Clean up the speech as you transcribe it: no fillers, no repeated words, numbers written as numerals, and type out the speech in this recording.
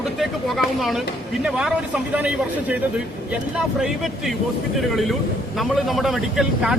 അവിടത്തേക്ക് പോകാവുന്നതാണ്. പിന്നെ വേറെ ഒരു സംവിധാനം ഈ വർഷം ചെയ്തത്, എല്ലാ പ്രൈവറ്റ് ഹോസ്പിറ്റലുകളിലും നമ്മൾ നമ്മുടെ മെഡിക്കൽ കാർഡ്.